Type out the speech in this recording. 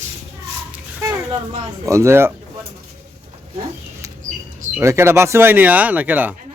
ওটা কেডা বাসি ভাই নিয়া না কেডা?